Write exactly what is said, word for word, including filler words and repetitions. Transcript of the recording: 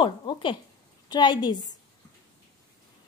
Okay, try this.